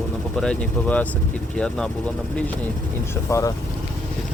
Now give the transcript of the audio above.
На попередніх БВС тільки одна була на ближній, інша фара.